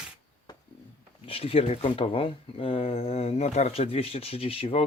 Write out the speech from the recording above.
Szlifierkę kątową na tarczę 230 V.